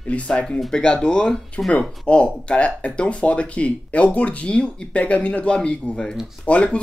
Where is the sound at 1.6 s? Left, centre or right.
Left.